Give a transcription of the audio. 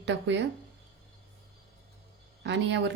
टाकूया आणि यावर.